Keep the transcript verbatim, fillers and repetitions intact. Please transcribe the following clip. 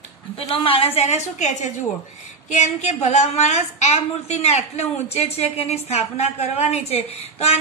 પેલો માણસ એને શું કહે છે જુઓ, કે એમ કે ભલા માણસ, આ મૂર્તિને આટલે ઊંચે છે કે એની સ્થાપના કરવાની છે તો.